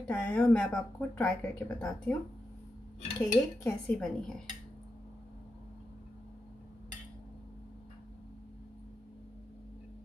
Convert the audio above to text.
आया है और मैं अब आपको ट्राई करके बताती हूँ कि ये कैसी बनी है।